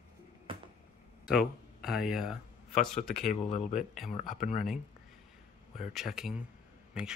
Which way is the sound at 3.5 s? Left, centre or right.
Left.